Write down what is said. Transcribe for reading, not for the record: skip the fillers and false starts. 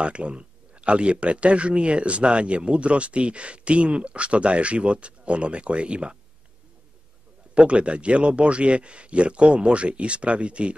Naklon, ali je pretežnije znanje mudrosti tim što daje život onome koje ima. Pogledaj djelo Božje, jer ko može ispraviti